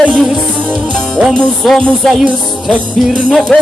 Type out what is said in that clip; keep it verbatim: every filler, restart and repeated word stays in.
Omuz omuzayız, tek bir nefes.